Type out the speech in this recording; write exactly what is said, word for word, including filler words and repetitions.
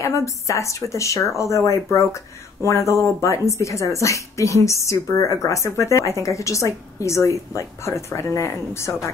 I'm obsessed with the shirt, although I broke one of the little buttons because I was like being super aggressive with it. I think I could just like easily like put a thread in it and sew it back.